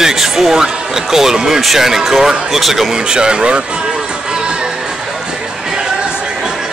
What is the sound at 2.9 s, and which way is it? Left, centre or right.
Speech, right.